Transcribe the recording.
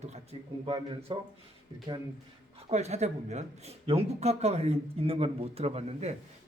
같이 공부하면서 이렇게 한 학과를 찾아보면 연극학과가 있는 건 못 들어봤는데.